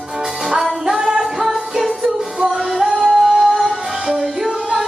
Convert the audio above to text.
Another country to follow, for you.